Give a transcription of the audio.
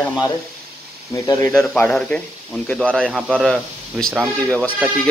हमारे meter reader पाढ़र के, उनके द्वारा यहाँ पर विश्राम की व्यवस्था की गई।